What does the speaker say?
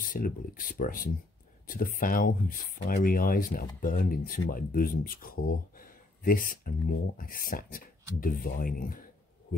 Syllable expressing. To the fowl whose fiery eyes now burned into my bosom's core, this and more I sat divining.